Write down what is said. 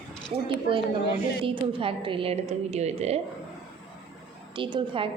ஊட்டி போயிருந்த போது டீ தூள் ஃபேக்ட்ரியில் எடுத்த வீடியோ இது. டீ தூள்.